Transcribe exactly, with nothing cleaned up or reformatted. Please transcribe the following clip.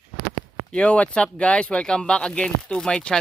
Yo, what's up guys? Welcome back again to my channel.